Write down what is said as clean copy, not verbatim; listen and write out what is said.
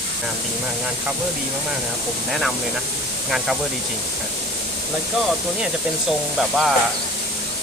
งานดีมากงาน cover ดีมากๆนะครับผมแนะนำเลยนะ งาน cover ดีจริงนะ แล้วก็ตัวเนี้ยจะเป็นทรงแบบว่า